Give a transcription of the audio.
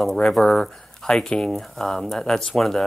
On the river, hiking. That's one of the